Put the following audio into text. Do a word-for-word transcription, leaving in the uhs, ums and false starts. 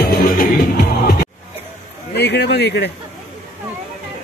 इकडे बघ, इकडे.